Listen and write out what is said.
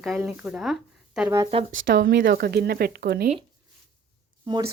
వంకాయల్ని కూడా. తర్వాత స్టవ్ మీద ఒక గిన్నె పెట్టుకొని 3.